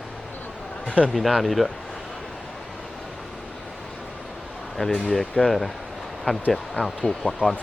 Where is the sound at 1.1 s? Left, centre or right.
Centre.